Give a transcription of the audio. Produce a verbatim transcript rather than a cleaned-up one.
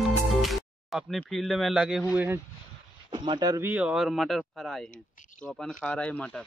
अपने फील्ड में लगे हुए हैं मटर भी और मटर फराए हैं, तो अपन खा रहे हैं मटर।